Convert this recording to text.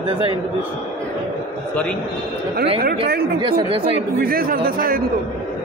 Sardesai into this? Sorry? Are you trying to Vijay Sardesai into Vijay Sardesai into?